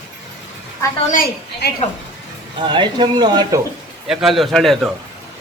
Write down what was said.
આટો નહીં, આઠમ. હા, આઈટમનો આટો એકાદો સડે તો.